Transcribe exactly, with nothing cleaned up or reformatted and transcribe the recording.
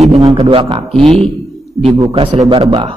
Dengan kedua kaki dibuka selebar bahu.